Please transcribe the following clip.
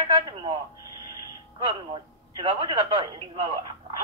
해가지고 뭐, 그 뭐, 저 아버지가 또 뭐.